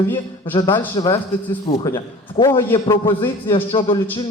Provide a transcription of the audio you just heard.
Вже далі вести ці слухання. В кого є пропозиція щодо лічильної?